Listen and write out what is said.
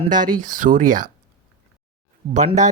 Bandari Surya. Bandari.